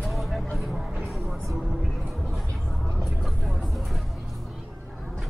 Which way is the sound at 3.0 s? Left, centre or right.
Centre.